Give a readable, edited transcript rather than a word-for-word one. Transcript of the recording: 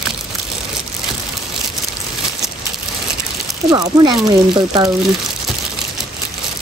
Cái bột nó đang mềm từ từ nè.